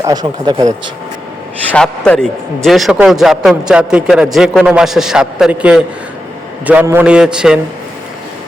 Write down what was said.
আশঙ্কা দেখা যাচ্ছে। 7 তারিখ, যে সকল জাতক জাতিকারা যে কোনো মাসের 7 তারিখে জন্ম নিয়েছেন।